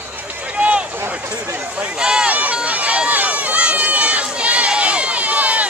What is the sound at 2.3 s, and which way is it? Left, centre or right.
Run, right.